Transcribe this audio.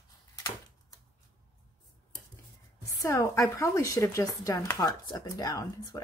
So I probably should have just done hearts up and down is what